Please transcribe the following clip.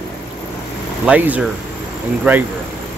Laser engraver.